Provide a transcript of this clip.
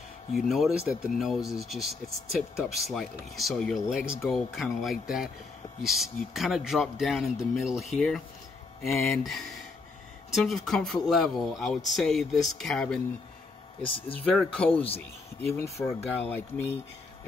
You notice that the nose is just, it's tipped up slightly. So your legs go kind of like that. You kind of drop down in the middle here. And in terms of comfort level, I would say this cabin is very cozy, even for a guy like me.